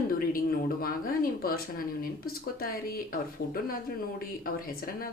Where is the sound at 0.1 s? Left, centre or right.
Left.